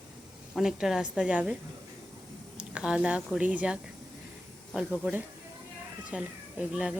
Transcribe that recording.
অনেকটা রাস্তা যাবে, খাওয়া দাওয়া করেই যাক অল্প করে। তো চলো ওইগুলো আগে।